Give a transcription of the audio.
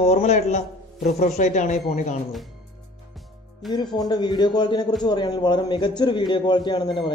നോർമലായിട്ടുള്ള refresh rate ആണ് ഈ ഫോണിൽ കാണുന്നത്. ഈ ഒരു ഫോണിന്റെ വീഡിയോ ക്വാളിറ്റിനെ കുറിച്ച് പറയുകയാണെങ്കിൽ വളരെ മികച്ചൊരു വീഡിയോ ക്വാളിറ്റി ആണെന്ന് തന്നെ പറയാം.